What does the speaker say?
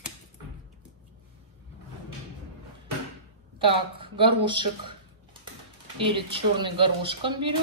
Так, горошек перед черным горошком берем.